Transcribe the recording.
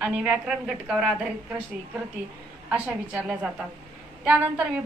आणि व्याकरण घटकावर आधारित कृती अशा विचारल्या जातात. त्यानंतर.